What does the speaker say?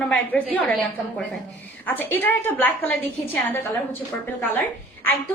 Number, address দিয়ে order confirm করে ফেলেন। আচ্ছা, এটার একটা ব্ল্যাক কালার দেখিয়েছি, আলাদা কালার হচ্ছে পার্পল কালার একদম।